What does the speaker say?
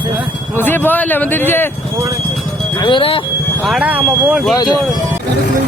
മുസി പോവല്ലേ? നമ്മ തിരിച്ചേ. അമീറേ. ആടാ, അമ്മ പോണ്.